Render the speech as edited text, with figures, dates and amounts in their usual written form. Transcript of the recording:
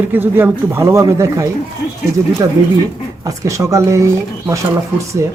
যদি আমি একটু ভালোভাবে দেখাই, এই যে দুইটা বেবি আজকে সকালেই মাশাআল্লাহ ফুটছে।